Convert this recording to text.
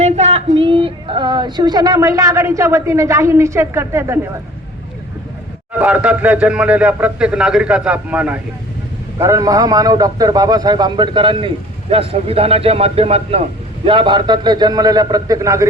मी शिवसेना महिला आघाडीच्या वतीने जाहीर निषेध करते. धन्यवाद. भारतातल्या जन्मलेल्या प्रत्येक नागरिकाचा अपमान आहे, कारण महामानव डॉक्टर बाबासाहेब आंबेडकरांनी या संविधानाच्या माध्यमातून या भारतातल्या जन्मलेल्या प्रत्येक नागरिक.